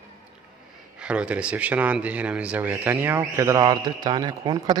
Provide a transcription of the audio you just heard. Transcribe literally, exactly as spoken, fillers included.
حلوة الريسبشن عندي هنا من زاوية تانية. وكده العرض بتاعنا يكون قد.